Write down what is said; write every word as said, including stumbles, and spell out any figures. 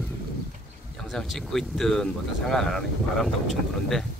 영상 찍고 있든 뭐든 상관 안 하네요. 바람도 엄청 부는데.